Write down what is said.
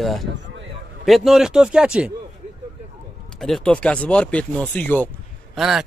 Пятно, рихтовка chi? Рихтовка si bor, пятно si yo'q. Mana.